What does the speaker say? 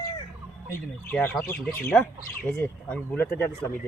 এই যে ভাই। টিয়া খাওয়া দেখছেন না? এই যে আমি বুলেটটা দিয়ে দিছিলাম, এই যে।